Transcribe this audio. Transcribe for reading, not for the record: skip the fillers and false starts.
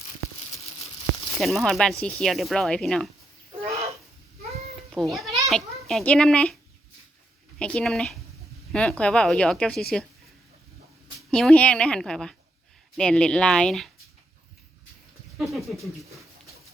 ขึ้นมาฮอดบ้านสีเขียวเรียบร้อยพี่น้อง ผู้ให้กินน้ำแน่ ให้กินน้ำแน่ เฮ้ยข่อยว่าเอาหยอกเจ้าซื่อๆหิวแห้งได้หันข่อยว่า แดนเล็ดลายนะ